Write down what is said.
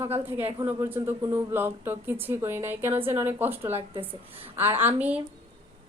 সকাল থেকে এখনো পর্যন্ত কোনো ব্লগ টক কিছুই করি নাই, কেন যেন অনেক কষ্ট লাগতেছে। আর আমি